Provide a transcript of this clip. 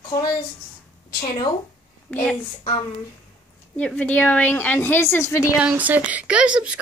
Connor's channel is Yep, videoing, and here's his videoing, so go subscribe.